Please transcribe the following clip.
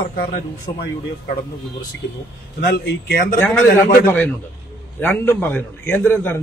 സർക്കാരിനെ രൂക്ഷമായി UDF കടന്നു വിമർശിക്കുന്നു. എന്നാൽ ഈ കേന്ദ്രത്തിന്റെ ഞങ്ങൾ രണ്ടും പറയുന്നുണ്ട്. കേന്ദ്രം.